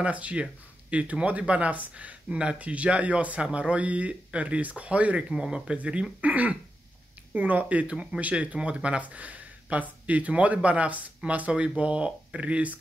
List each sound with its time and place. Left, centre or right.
0.0 s speech: right
2.2 s speech: right